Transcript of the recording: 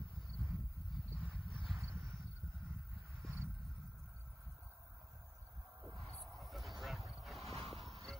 Another track right there.